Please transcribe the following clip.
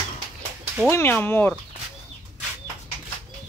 Uy, mi amor.